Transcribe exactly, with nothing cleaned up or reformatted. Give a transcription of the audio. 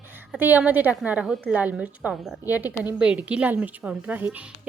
आता यामध्ये टाकणार आहोत लाल मिर्च पावडर. या ठिकाणी बेडगी लाल मिर्च पावडर आहे.